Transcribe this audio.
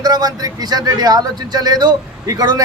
కేంద్ర మంత్రి కిషన్ రెడ్డి ఆలోచించలేదు. ఇక్కడున్న.